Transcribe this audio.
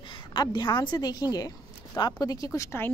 आप ध्यान से देखेंगे तो आपको देखिए कुछ टाइनी।